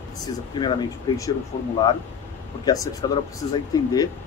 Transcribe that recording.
Precisa, primeiramente, preencher um formulário, porque a certificadora precisa entender.